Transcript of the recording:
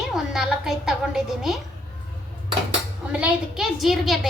ಒಂದು ನಾಲ್ಕೈದು ತಗೊಂಡಿದ್ದೀನಿ. ಆಮೇಲೆ ಇದಕ್ಕೆ ಜೀರಿಗೆ.